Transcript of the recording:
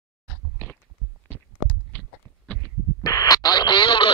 Aqui.